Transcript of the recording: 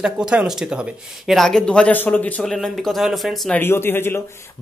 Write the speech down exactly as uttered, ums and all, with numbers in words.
সেটা কোথায় অনুষ্ঠিত হবে? এর আগে দু হাজার ষোলো গ্রীষ্মকালীন অলিম্পিক কোথায় হলো ফ্রেন্ডস? না রিওতে হয়েছিল।